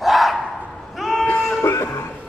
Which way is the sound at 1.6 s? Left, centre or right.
Left.